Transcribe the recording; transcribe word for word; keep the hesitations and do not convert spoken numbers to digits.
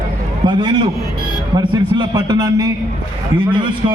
పదేళ్ళు మరి సిరిసిల్ల పట్టణాన్ని, ఈ నియోజకవర్గ.